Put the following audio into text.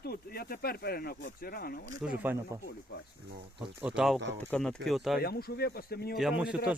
Тут, я тепер перегнав, хлопці, рано. Вони там Дуже файна паса. на полі пасуть. Ну, Отавка така на такій отаві. А я мушу випасти, мені отаву не Я мусю треба. теж.